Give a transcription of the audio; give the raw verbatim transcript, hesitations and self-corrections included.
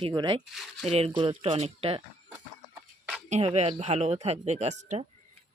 গোড়ায়, এর গ্রোথটা অনেকটা এভাবে আর ভালোও থাকবে গাছটা।